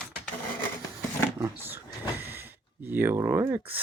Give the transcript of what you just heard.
Ось. Євроекс.